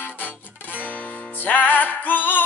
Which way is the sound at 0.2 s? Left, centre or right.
Left.